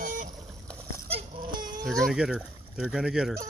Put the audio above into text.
They're going to get her. They're going to get her.